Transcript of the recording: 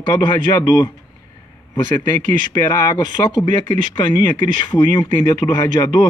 Local do radiador. Você tem que esperar a água só cobrir aqueles caninhos, aqueles furinhos que tem dentro do radiador.